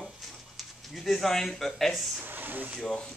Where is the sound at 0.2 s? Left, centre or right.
Centre.